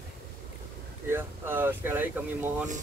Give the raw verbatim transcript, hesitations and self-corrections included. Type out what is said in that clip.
Ya, uh, sekali lagi kami mohon.